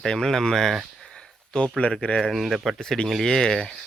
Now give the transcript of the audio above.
டைமில் நம்ம தோப்பில் இருக்கிற இந்த பட்டு செடிங்களையே.